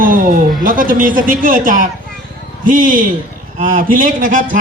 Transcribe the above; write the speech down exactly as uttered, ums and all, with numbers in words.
แล้วก็จะมีสติกเกอร์จาก พี่อ่าพี่เล็กนะครับ